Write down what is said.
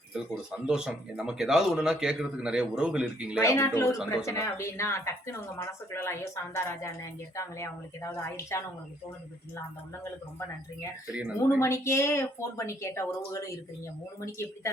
எங்களுக்கு ஒரு சந்தோஷம். நமக்கு ஏதாவது ஒண்ணுன்னா கேட்கறதுக்கு நிறைய உறவுகள் இருக்கீங்களே அப்படின்ற ஒரு வயநாட்டுல ஒரு பிரச்சனை சந்தோஷம் தான். அப்படின்னா டக்குன்னு உங்க மனசுக்குள்ள ஐயோ சாந்தாராஜா அண்ணன் இங்க இருக்காங்களே, அவங்களுக்கு ஏதாவது ஆயிடுச்சான்னு உங்களுக்கு தோணுது பார்த்தீங்களா? அந்த உள்ளங்களுக்கு ரொம்ப நன்றிங்க. 3 பெரிய நன்றி. மணிக்கே ஃபோன் பண்ணி கேட்ட உறவுகளும் இருக்கிறீங்க. 3 மணிக்கு எப்படி தான்.